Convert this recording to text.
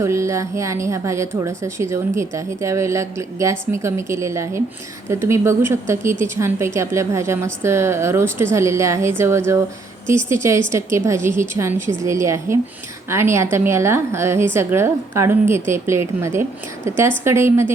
ठेवलेलं आहे आणि ह्या भाज्या थोडंसं शिजवून घेत आहे. त्यावेळेला गॅस मी कमी केलेला आहे. तर तुम्ही बघू शकता की इथे छानपैकी आपल्या भाज्या मस्त रोस्ट झालेल्या आहे. जवळजवळ 30 ते 40% भाजी ही छान शिजलेली आहे. आणि आता मी याला हे सगळं काढून घेते प्लेटमध्ये. तर त्याच कढईमध्ये.